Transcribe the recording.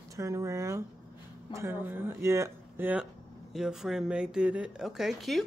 Turn around. Turn around. Yeah, yeah. Your friend May did it. Okay, cute.